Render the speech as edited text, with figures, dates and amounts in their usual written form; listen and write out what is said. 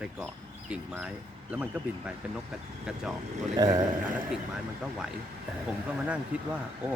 ไปเกาะกิ่งไม้ แล้วมันก็บินไปเป็นนกกระจอกตัวเล็กๆเหมือนกันแล้วกิ่งไม้มันก็ไหว ผมก็มานั่งคิดว่าโอ้